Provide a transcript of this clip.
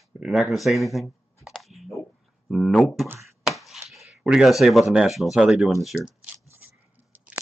You're not going to say anything? Nope. Nope. What do you got to say about the Nationals? How are they doing this year?